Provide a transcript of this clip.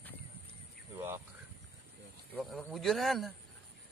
Iwak. Iwak, iwak bujuran.